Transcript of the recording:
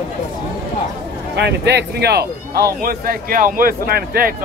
Marmitex, Miguel. Almoço aqui, almoço, Marmitex.